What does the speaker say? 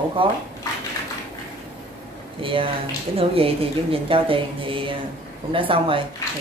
Ổ khói. Thì kính thưa quý vị, thì chương trình trao tiền thì cũng đã xong rồi.